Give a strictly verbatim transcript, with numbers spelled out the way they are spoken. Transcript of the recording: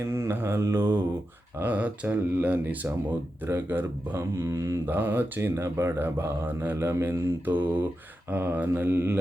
ఎన్నాళ్ళో ఆ చల్లని సముద్ర గర్భం దాచిన బడబానలమెంతో ఆ నల్ల.